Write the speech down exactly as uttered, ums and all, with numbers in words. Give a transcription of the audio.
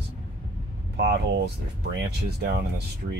Potholes, there's branches down in the street.